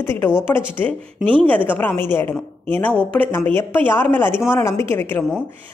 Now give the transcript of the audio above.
கிட்ட ஒப்படைச்சிட்டு நீங்கள் அதுக்கப்புறம் அமைதியாகிடணும். ஏன்னா நம்ம எப்போ யார் மேலே அதிகமான நம்பிக்கை வைக்கிறோமோ